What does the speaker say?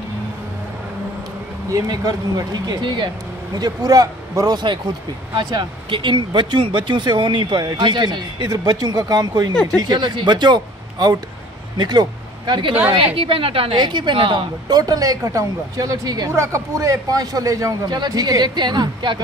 ये मैं कर दूंगा, ठीक है? ठीक है। मुझे पूरा भरोसा है खुद पे। अच्छा। कि इन बच्चों से हो नहीं पाया, ठीक है ना? इधर बच्चों का काम कोई नहीं है, ठीक है? बच्चों आउट, निकलो। करके दो, एक ही पेन हटाना है। एक ही पेन हटाऊंगा, टोटल एक हटाऊंगा। चलो ठीक है। पूरा का पूरे 500 ले जाऊंगा मैं, ठीक है, देखते हैं ना क्या।